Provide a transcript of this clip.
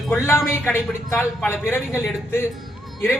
கொல்லாமையை கடைபிடித்தால் பல பிறவிகள் எடுத்து இறை.